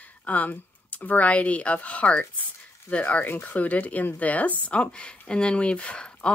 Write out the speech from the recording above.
variety of hearts that are included in this. Oh, and then we've